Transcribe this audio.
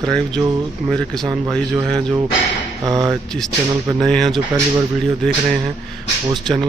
जो मेरे किसान भाई जो हैं, जो इस चैनल पर नए हैं, जो पहली बार वीडियो देख रहे हैं, वो उस चैनल।